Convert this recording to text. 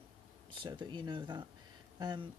so that you know that.